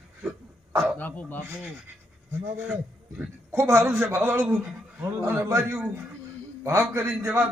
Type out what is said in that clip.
બાપુ બાપુ. ખૂબ સારું છે ભાવાળું અને બાજુ ભાવ કરીને જવાબ.